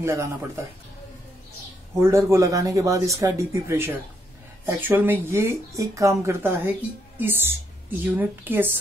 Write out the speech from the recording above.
लगाना पड़ता है। होल्डर को लगाने के बाद इसका DP pressure, actual में ये एक काम करता है कि इस यूनिट के।